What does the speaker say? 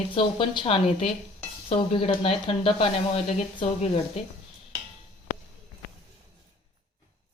चव पण छान येते, चव बिघडत नाही. थंड पाण्यामुळे लगेच चव बिघडते.